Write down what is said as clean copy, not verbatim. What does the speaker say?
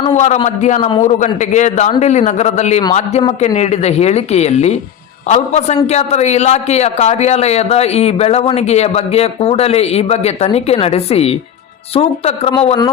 ಭಾನುವಾರ ಮಧ್ಯಾಹ್ನ 3 ಗಂಟೆಗೆ ದಾಂಡೇಲಿ ನಗರದಲ್ಲಿ ಮಾಧ್ಯಮಕ್ಕೆ ನೀಡಿದ ಹೇಳಿಕೆಯಲ್ಲಿ, ಅಲ್ಪಸಂಖ್ಯಾತರ ಇಲಾಖೆಯ ಕಾರ್ಯಾಲಯದ ಈ ಬೆಳವಣಿಗೆಯ ಬಗ್ಗೆ ಕೂಡಲೇ ಈ ಬಗ್ಗೆ ತನಿಖೆ ನಡೆಸಿ ಸೂಕ್ತ ಕ್ರಮವನ್ನು.